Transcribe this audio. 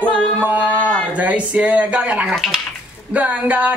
Kumar जैसे गंगा।